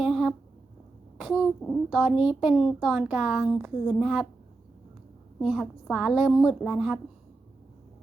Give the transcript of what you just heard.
นะครับ ครึ่งตอนนี้เป็นตอนกลางคืนนะครับ นี่ครับฟ้าเริ่มมืดแล้วนะครับ